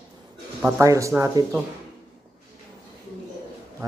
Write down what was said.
Pa-tiles natin to.